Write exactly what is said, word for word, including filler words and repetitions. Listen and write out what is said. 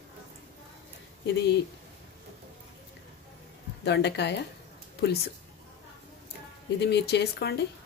ఇది దొండకాయ పులుసు. ఇది మీరు చేసుకోండి.